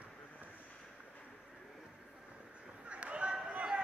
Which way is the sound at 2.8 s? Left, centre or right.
Right.